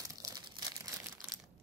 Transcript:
(no speech)